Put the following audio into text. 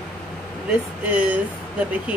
This is the bikini.